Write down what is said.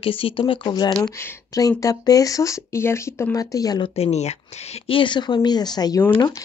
Quesito me cobraron 30 pesos y ya el jitomate ya lo tenía. Y ese fue mi desayuno.